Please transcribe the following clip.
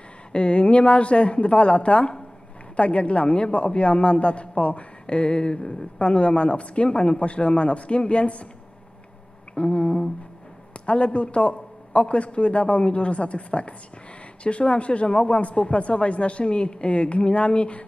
Niemalże 2 lata, tak jak dla mnie, bo objęłam mandat po panu Romanowskim, panu pośle Romanowskim, więc... Ale był to okres, który dawał mi dużo satysfakcji. Cieszyłam się, że mogłam współpracować z naszymi gminami.